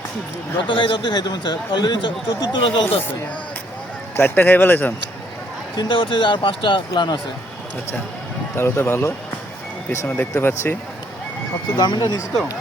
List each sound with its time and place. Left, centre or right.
0.7 s speech: left
2.8 s speech: left
4.2 s speech: left
5.7 s speech: left
6.9 s speech: left
8.5 s speech: left
10.3 s speech: left
11.8 s speech: left